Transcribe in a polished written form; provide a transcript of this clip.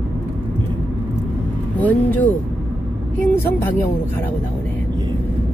예. 원주 횡성 방향으로 가라고 나오네. 예.